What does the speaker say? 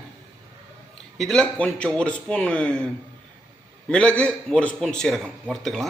இதில் கொஞ்சம் ஒரு ஸ்பூன் மிளகு, ஒரு ஸ்பூன் சீரகம் வறுத்துக்கலாம்.